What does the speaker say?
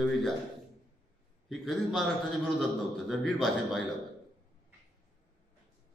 जे आहे हे कधीच महाराष्ट्राच्या विरोधात नव्हतं, जर नीट भाषेत पाहिलं आपण.